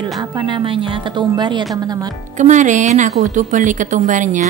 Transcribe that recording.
Apa namanya, ketumbar ya teman-teman. Kemarin aku tuh beli ketumbarnya.